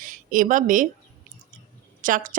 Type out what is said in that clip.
এভাবে চাক।